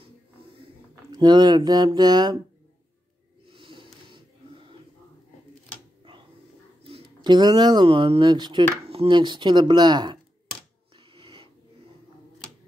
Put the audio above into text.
A little dab dab. Do another one next to the black.